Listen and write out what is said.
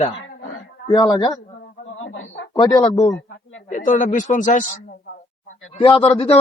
টিয়া লাগে? কয়টিয়া লাগবো? এই তোর 20-50। টিয়া তোরা দিতে।